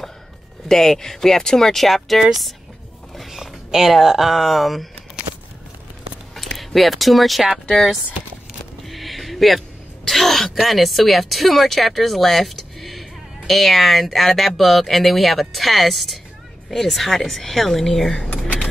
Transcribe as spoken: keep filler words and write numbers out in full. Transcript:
Day. We have two more chapters and a, um, we have two more chapters. We have, oh goodness, so we have two more chapters left and out of that book, and then we have a test. It is hot as hell in here.